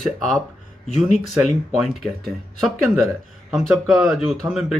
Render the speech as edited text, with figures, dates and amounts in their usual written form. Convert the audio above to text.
आप unique selling point कहते हैं, सबके अंदर है। हम सबका जो थंब।